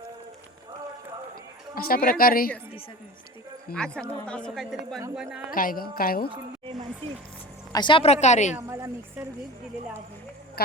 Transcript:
अशा प्रकारे. काय ग, काय हो? अशा प्रकारे. आम्हाला मिक्सर गिफ्ट दिलेला आहे.